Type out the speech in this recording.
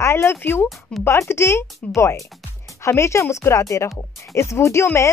I love you birthday boy, हमेशा मुस्कुराते रहो। इस वीडियो में।